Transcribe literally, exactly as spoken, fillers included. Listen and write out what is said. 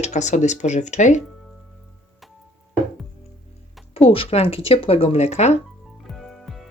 Sody spożywczej, pół szklanki ciepłego mleka.